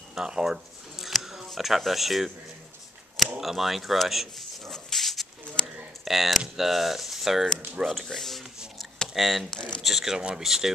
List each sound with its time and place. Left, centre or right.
0.1 s speech: centre
1.1 s music: centre
1.8 s speech: centre
3.3 s speech: centre
4.6 s dog: centre
6.0 s speech: centre
9.5 s speech: centre
9.8 s speech: centre